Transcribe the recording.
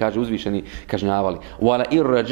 Kaže uzvišeni, kažnjavali. Wala.